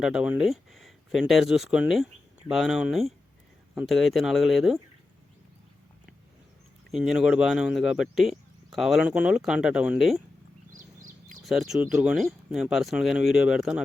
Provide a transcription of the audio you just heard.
Contact అవ్వండి. Front tyres చూసుకోండి, బాగానే ఉన్నాయి, అంతగా అయితే నలగలేదు. ఇంజిన్ కూడా బాగానే ఉంది కాబట్టి కావాలనుకున్న వాళ్ళు కాంటాక్ట్ అవ్వండి. ఒకసారి చూద్దురుకొని నేను పర్సనల్గా వీడియో పెడతాను.